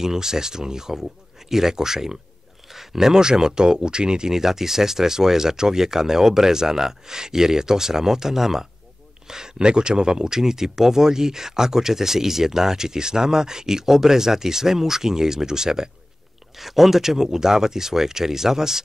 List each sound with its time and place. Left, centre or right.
0.0 s speech: centre
4.3 s speech: centre
9.3 s speech: right
16.5 s speech: centre